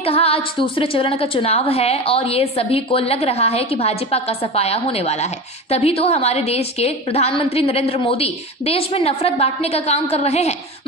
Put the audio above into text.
कहा, आज दूसरे चरण का चुनाव है और ये सभी को लग रहा है कि भाजपा का सफाया होने वाला है, तभी तो हमारे देश के प्रधानमंत्री नरेंद्र मोदी देश में नफरत बांटने का काम कर रहे हैं।